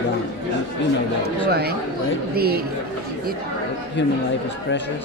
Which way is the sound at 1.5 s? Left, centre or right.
Right.